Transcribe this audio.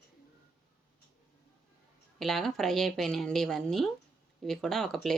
ఇలాగ ఫ్రై అయిపోయినాయండి ఇవన్నీ. ఇవి కూడా ఒక ప్లేట్.